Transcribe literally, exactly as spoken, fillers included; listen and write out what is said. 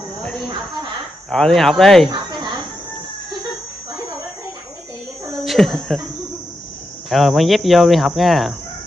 Đi học đó hả? Rồi đi học đi. Đi học đó hả? Rồi mang dép vô đi học nha.